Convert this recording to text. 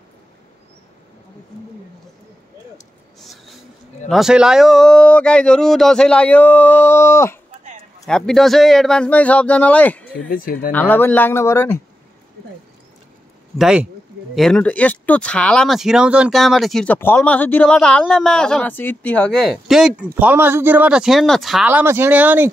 दसैँ लाग्यो गाइजहरू, दसैँ लाग्यो। ह्याप्पी दसैँ एडभान्समै सबजनालाई। हामीलाई पनि लाग्न पर्यो नि दाइ। हेर्नु त यस्तो छालामा छिराउँछ अनि कहाँबाट छिर्छ? फलमासुतिरबाट हाल्न मासु यति छ के? त्यही फलमासुतिरबाट छेड्न, छालामा छेड्यो अनि।